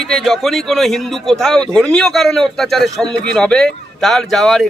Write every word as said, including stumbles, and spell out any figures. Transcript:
যখনই কোনো হিন্দু কোথাও ধর্মীয় কারণে অত্যাচারের সম্মুখীন হবে, তার যাওয়ার।